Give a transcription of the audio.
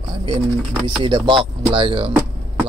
I mean, we see the box like.